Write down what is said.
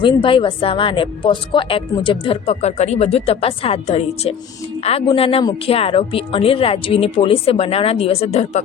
ગોવિંદભાઈ વસાવાને પોસ્કો એક્ટ મુજબ ધરપકડ કરી વધુ તપાસ હાથ ધરી છે. આ ગુનાના મુખ્ય આરોપી અનિલ રાજવીની પોલીસે બનાવના દિવસે ધરપકડ.